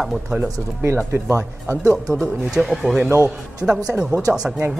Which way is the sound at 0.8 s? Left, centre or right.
Right.